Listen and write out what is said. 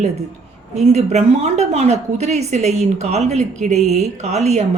உள்ளது. இங்கு பிரம்மாண்டமான குதிரை சிலையின் கால்களுக்கிடையே காளியம்மன்.